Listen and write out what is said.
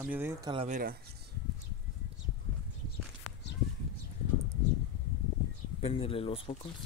Cambio de calavera. Préndele los focos.